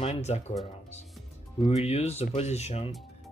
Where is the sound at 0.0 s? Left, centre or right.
Left.